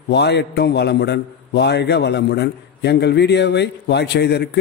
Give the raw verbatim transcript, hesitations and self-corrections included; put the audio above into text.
வாழட்டும் வளமுடன், வாழ்க வளமுடன். எங்கள் வீடியோவை வாட்ச் செய்ததற்கு.